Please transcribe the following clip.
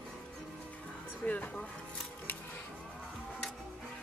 It's beautiful.